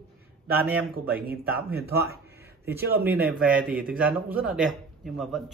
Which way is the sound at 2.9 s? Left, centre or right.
Right.